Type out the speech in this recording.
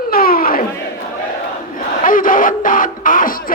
নয়, এই জগন্নাথ আসছে।